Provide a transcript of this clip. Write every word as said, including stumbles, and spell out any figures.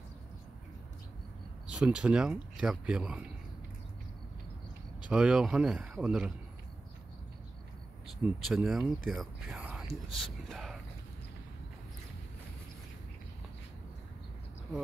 순천향 대학병원 조용하네. 오늘은 순천향 대학병원이었습니다.